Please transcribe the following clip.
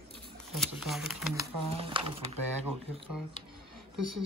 That's $1.25 with a bag or gift card. This is